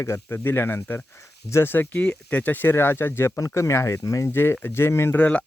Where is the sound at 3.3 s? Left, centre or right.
Left.